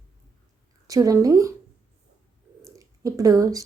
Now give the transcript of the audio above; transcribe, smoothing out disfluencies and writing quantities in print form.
చూడండి, ఇప్పుడు.